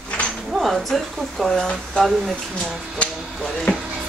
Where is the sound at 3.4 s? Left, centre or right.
Centre.